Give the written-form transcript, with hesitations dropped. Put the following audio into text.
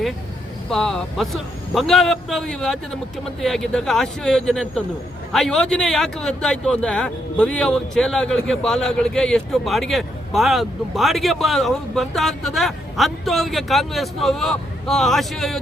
ಬಂಗಾರಪ್ಪನವರು ಈ ರಾಜ್ಯದ ಮುಖ್ಯಮಂತ್ರಿಯಾಗಿದ್ದಾಗ ಆಶ್ರಯ ಯೋಜನೆ ಅಂತಂದ್ರು. ಆ ಯೋಜನೆ ಯಾಕೆ ರದ್ದಾಯ್ತು ಅಂದ್ರೆ, ಬರೀ ಅವ್ರ ಚೇಲಾಗಳಿಗೆ ಬಾಲಗಳಿಗೆ ಎಷ್ಟು ಬಾಡಿಗೆ ಅವ್ರಿಗೆ ಬರ್ತಾ ಇರ್ತದೆ. ಅಂಥವ್ರಿಗೆ ಕಾಂಗ್ರೆಸ್ನವರು ಆಶ್ರಯ ಯೋಜನೆ.